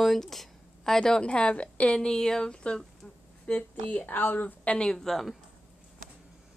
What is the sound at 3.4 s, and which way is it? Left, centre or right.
Speech, left.